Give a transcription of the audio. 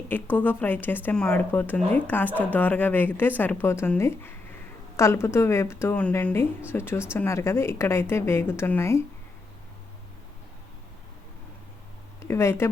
ఎక్కువగా ఫ్రై చేస్తే మాడిపోతుంది, కాస్త దోరగా వేగితే సరిపోతుంది. కలుపుతూ వేపుతూ ఉండండి. సో చూస్తున్నారు కదా, ఇక్కడైతే వేగుతున్నాయి. ఇవైతే.